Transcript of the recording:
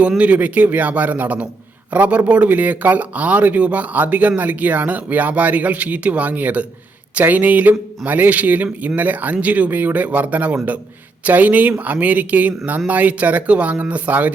1 രൂപയ്ക്ക് വ്യാപാരം നടന്നു. റബ്ബർ ബോർഡ് വിലയേക്കാൾ 6 രൂപ അധികം നൽകിയാണ് വ്യാപാരികൾ ഷീറ്റ് വാങ്ങിയത്. ചൈനയിലും മലേഷ്യയിലും ഇന്നലെ 5 രൂപയുടെ വർധനവുണ്ട്. ചൈനയും അമേരിക്കയും നന്നായി ചരക്ക് വാങ്ങുന്ന സാഹചര്യം.